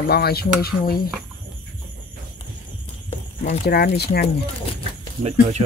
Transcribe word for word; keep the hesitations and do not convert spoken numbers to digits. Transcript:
បងឲ្យឈ្ងុយឈ្ងុយបងច្រើនវាឆ្ងាញ់។ មិនធ្វើ។